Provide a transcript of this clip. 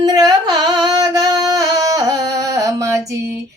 चंद्रभागा माझी.